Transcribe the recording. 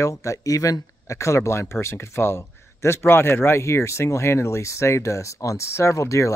That even a colorblind person could follow. This broadhead right here single-handedly saved us on several deer.